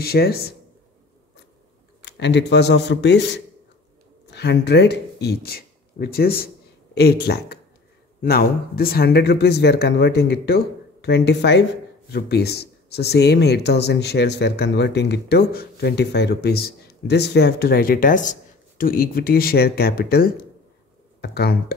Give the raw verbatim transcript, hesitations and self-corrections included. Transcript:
Shares, and it was of rupees hundred each, which is eight lakh. Now this hundred rupees we are converting it to twenty-five rupees. So same eight thousand shares we are converting it to twenty-five rupees. This we have to write it as to equity share capital account.